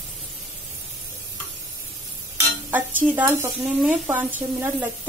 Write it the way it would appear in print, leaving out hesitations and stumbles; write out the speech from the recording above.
अच्छी दाल पकने में 5-6 मिनट लगते।